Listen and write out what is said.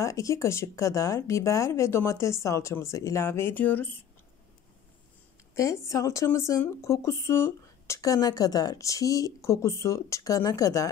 2 kaşık kadar biber ve domates salçamızı ilave ediyoruz. Ve salçamızın kokusu çıkana kadar, çiğ kokusu çıkana kadar.